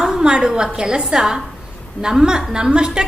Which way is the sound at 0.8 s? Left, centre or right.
Centre.